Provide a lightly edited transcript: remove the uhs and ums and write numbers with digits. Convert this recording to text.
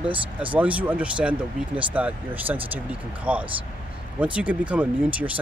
As long as you understand the weakness that your sensitivity can cause. Once you can become immune to your